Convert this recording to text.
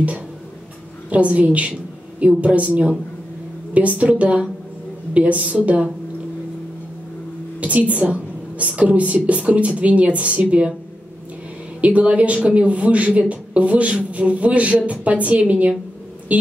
Развенчан и упразднен, без труда, без суда. Птица скрутит венец в себе и головешками выжжет по темени.